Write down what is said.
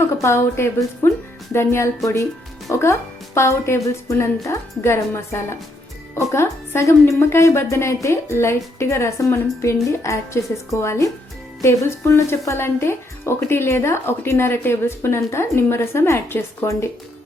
ఒక పావు table spoon ధనియాల పొడి, ఒక పావు టేబుల్ స్పూన్ అంత గరం మసాలా, ఒక సగం నిమ్మకాయ బద్దనైతే లైట్గా రసం మనం పిండి యాడ్ చేసేసుకోవాలి. టేబుల్ స్పూన్లో చెప్పాలంటే 1 లేదా 1.5 టేబుల్ స్పూన్ అంత నిమ్మరసం యాడ్ చేసుకోండి.